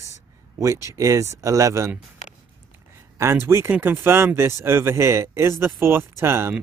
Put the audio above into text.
which is 11. And we can confirm this over here. Is the fourth term